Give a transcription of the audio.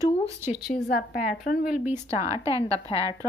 2 stitches our pattern will be start and the pattern.